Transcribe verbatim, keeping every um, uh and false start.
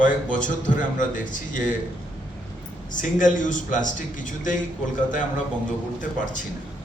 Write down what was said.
কয়েক বছর ধরে আমরা দেখছি যে single use plastic কিছুতেই কলকাতায় আমরা বন্ধ করতে পারছি না।